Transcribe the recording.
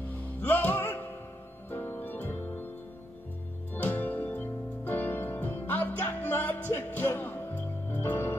Lord, I've got my ticket.